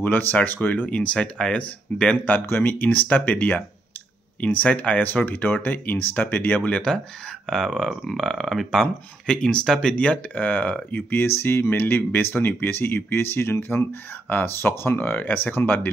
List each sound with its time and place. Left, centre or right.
0.0 s speech: left; by 2.1 s centre
2.2 s speech: left
6.7 s speech: centre; by 15.9 s left